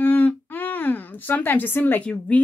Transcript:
Sometimes it seems like you